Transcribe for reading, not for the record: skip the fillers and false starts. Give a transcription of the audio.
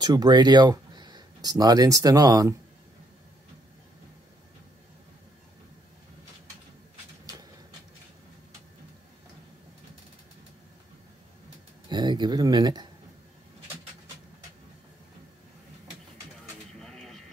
Tube radio. It's not instant on. Yeah, give it a minute.